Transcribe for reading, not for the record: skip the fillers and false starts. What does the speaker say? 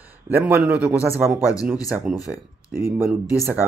Lè m ban nou loto konsa, se pa mwen k pral di nou kisa pou nou fè. Depi m ban nou 240.